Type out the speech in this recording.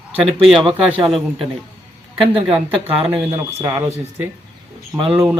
చనిపోయే అవకాశాలు ఉంటున్నాయి. కానీ దానికి అంత కారణం ఏందని ఒకసారి ఆలోచిస్తే మనలో ఉన్న.